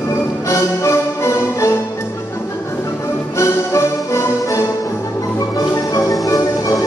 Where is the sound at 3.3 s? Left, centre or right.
Left.